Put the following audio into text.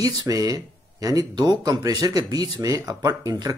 बीच में, यानी दो कंप्रेसर के बीच में अपन इंटर।